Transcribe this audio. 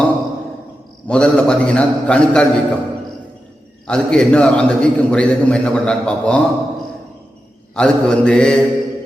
முதல்ல பார்த்தீங்கன்னா கணுக்கால் வீக்கம். அதுக்கு என்ன, அந்த வீக்கம் குறையுதுக்கு என்ன பண்ணலான்னு பார்ப்போம். அதுக்கு வந்து